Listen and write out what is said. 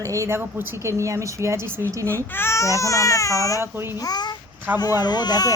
এই দেখো পুচকিকে নিয়ে আমি শুয়ে আছি, সুইটি নেই, তো এখনও আমরা খাওয়া দাওয়া করিনি, খাবো। আর ও দেখো।